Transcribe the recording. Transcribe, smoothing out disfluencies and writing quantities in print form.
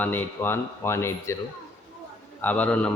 181180। আবারও।